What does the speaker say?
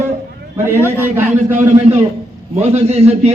మరి ఏదైతే కాంగ్రెస్ గవర్నమెంట్ మోసం చేసిన.